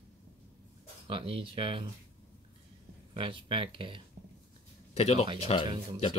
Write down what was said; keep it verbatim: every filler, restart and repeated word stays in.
啦，呢張 flashback 嘅踢咗六場，入咗。